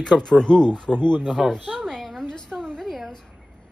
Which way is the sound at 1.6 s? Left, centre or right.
Right.